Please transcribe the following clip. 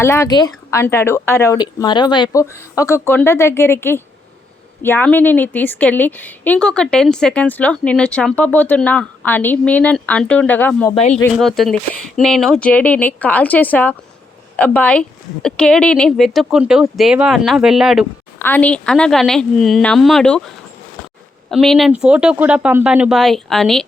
అలాగే అంటాడు ఆ రౌడీ. మరోవైపు ఒక కొండ దగ్గరికి యామినిని తీసుకెళ్ళి ఇంకొక 10 సెకండ్స్లో నిన్ను చంపబోతున్నా అని మీనన్ అంటుండగా మొబైల్ రింగ్ అవుతుంది. నేను జేడీని కాల్ చేసా బాయ్, కేడీని వెతుక్కుంటూ దేవా అన్న వెళ్ళాడు అని అనగానే నమ్మడు మీనన్. ఫోటో కూడా పంపాను బాయ్ అని.